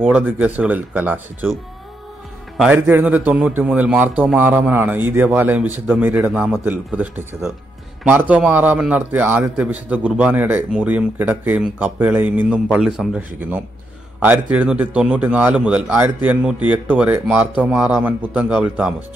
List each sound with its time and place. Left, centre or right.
0.0 s a man's voice: centre